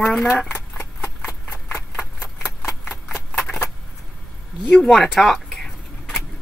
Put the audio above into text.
On that? You want to talk.